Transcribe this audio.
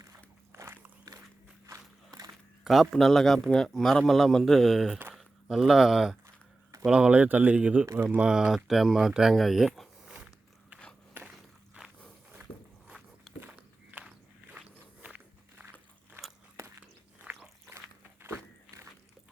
காப்பு நல்ல காப்புங்க. மரமெல்லாம் வந்து நல்லா கொல கொலையை தள்ளிக்குது தேங்காய்.